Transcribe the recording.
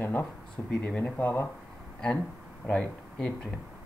Of superior vena cava and right atrium.